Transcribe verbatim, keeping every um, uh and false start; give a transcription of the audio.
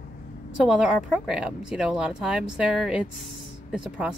So while there are programs, you know, a lot of times there it's it's a process.